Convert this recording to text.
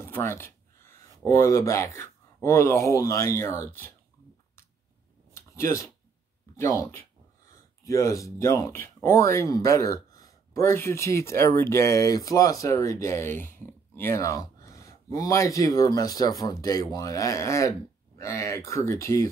Front or the back or the whole 9 yards. Just don't. Just don't. Or even better, brush your teeth every day, floss every day, you know. My teeth were messed up from day one. I had crooked teeth.